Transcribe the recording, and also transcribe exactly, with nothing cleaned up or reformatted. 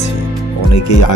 অনেকেই।